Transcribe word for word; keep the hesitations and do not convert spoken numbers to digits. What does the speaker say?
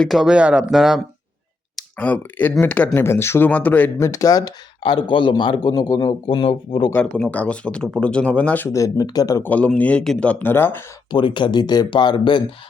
হবে। আর আপনারা admit card নেবেন, শুধুমাত্র এডমিট কার্ড আর কলম, আর কোনো কোনো কোনো প্রকার কোনো কাগজপত্র প্রয়োজন হবে না। শুধু এডমিট কার্ড আর কলম নিয়েই কিন্তু আপনারা পরীক্ষা দিতে পারবেন।